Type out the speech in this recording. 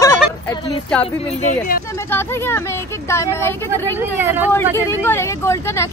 At least चाबी मिल गई है। मैं कहा था कि हमें एक एक डायमंड, एक एक रिंग, गोल्ड की रिंग और एक गोल्ड का।